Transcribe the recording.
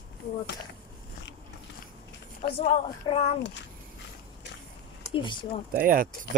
Вот. Позвал охрану. И все. Да я.